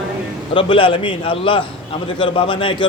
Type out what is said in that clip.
রব্বুল আলামিন আল্লাহ, আমাদের কারো বাবা নাই, কারো।